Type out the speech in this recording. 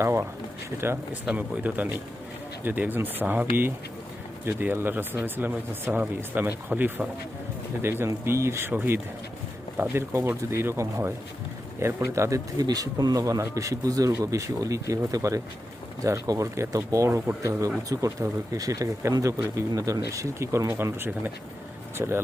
যাওয়া সেটা ইসলামে বৈধতা নেই। যদি একজন সাহাবী, যদি আল্লাহ রাসূল ইসলাম একজন সাহাবী, ইসলামের খলিফা, যদি একজন বীর শহীদ, তাদের কবর যদি এরকম হয়, এরপরে তাদের থেকে বেশি পুণ্যবান আর বেশি বুজুর্গ, বেশি অলি কে হতে পারে, যার কবরকে এত বড় করতে হবে, উঁচু করতে হবে, সেটাকে কেন্দ্র করে বিভিন্ন ধরনের শিরকি কর্মকাণ্ড সেখানে চলে।